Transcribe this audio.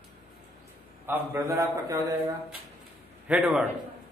अब ब्रदर आपका क्या हो जाएगा? Head word.